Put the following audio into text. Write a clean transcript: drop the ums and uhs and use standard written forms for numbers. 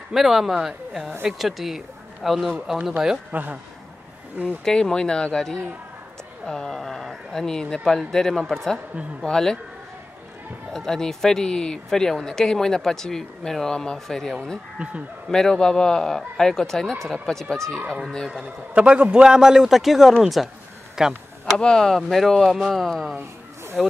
मेरो आमा एकचोटि आउनुभयो केही महिना अगाडि, अनि नेपाल धेरै मनपर्छ उहाँले, अनि फेरि आउने केही महिनापछि मेरो आमा फेरि आउने। मेरो बाबा आएको छैन, तर पछि पछि आउने भनेको। तपाईँको बुवा आमाले उता के गर्नुहुन्छ काम? अब मेरो आमा।